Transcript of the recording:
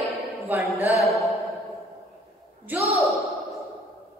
Wonder. जो।